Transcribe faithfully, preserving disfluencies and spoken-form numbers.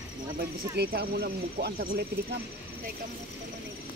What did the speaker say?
Mga bay bisikleta mo na mukuan ta kulay pedicab. Kay kamot ko ni.